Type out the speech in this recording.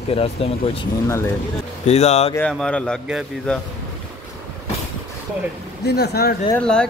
के रास्ते में कोई छीन ना ले। पिज़्ज़ा आ गया हमारा, लग गया पिज़्ज़ा। सारा ढेर लाए।